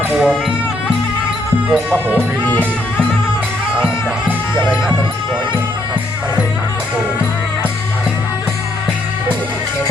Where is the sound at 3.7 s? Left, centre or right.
Centre.